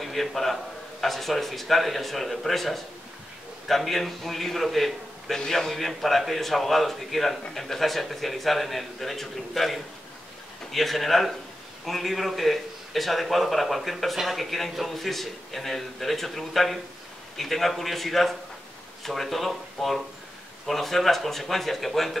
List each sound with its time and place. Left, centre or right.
0.0 s a man's voice: centre